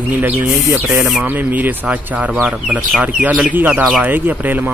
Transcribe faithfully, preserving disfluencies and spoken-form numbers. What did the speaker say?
लगी हैं कि अप्रैल माह में मेरे साथ चार बार बलात्कार किया। लड़की का दावा है कि अप्रैल माह।